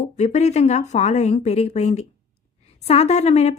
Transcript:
విపరీతంగా ఫాలోయింగ్ పెరిగిపోయింది. సాధారణమైన.